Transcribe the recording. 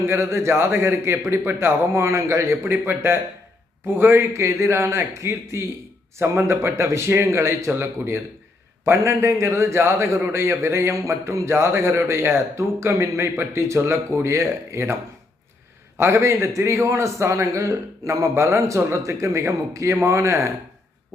ஜாதகருக்கு எப்படிப்பட்ட அவமானங்கள், எப்படிப்பட்ட புகழுக்கு எதிரான கீர்த்தி சம்பந்தப்பட்ட விஷயங்களை சொல்லக்கூடியது. 12ங்கிறது ஜாதகருடைய விரயம் மற்றும் ஜாதகருடைய தூக்கமின்மை பற்றி சொல்லக்கூடிய இடம். ஆகவே இந்த திரிகோண ஸ்தானங்கள் நம்ம பலன் சொல்கிறதுக்கு மிக முக்கியமான.